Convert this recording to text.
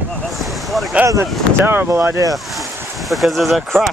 That's a terrible idea because there's a crack.